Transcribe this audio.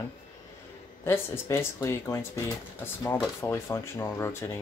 This is basically going to be a small but fully functional rotating